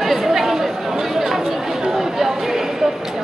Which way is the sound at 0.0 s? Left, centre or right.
Centre.